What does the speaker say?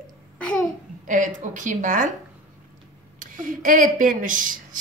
Evet, okuyayım ben. Evet Benuş.